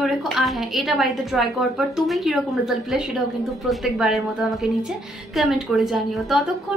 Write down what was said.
রেখো। আর হ্যাঁ, এটা বাড়িতে ট্রাই করার পর তুমি কীরকম রেজাল্ট পেলে সেটাও কিন্তু প্রত্যেকবারের মতো আমাকে নিচে কমেন্ট করে জানিও। ততক্ষণ।